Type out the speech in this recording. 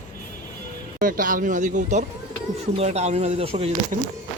একটা আর্মি মাদি কবুতর, খুব সুন্দর একটা আর্মি মাদি দর্শক, এই যে দেখেন।